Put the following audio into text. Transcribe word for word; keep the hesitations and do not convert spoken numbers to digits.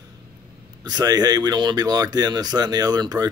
Say, hey, we don't want to be locked in, this, that, and the other, and